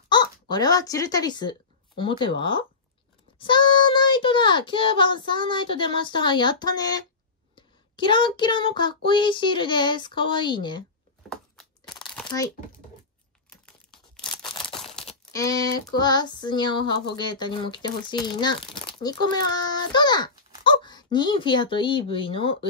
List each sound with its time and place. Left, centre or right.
0.1 s a child's voice: centre
14.2 s a sound: centre
14.8 s crumpling: centre
15.3 s female singing: centre
19.3 s a child's voice: centre